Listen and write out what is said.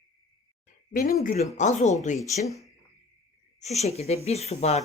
Benim gülüm az olduğu için şu şekilde bir su bardağı.